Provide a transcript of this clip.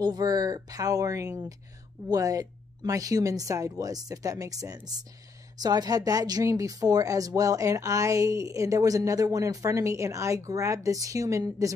Overpowering what my human side was, if that makes sense. So I've had that dream before as well. And there was another one in front of me, and I grabbed this